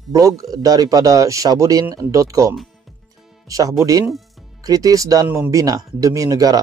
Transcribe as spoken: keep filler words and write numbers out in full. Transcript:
Blog daripada syahbudin dot com. Syahbudin, kritis dan membina demi negara.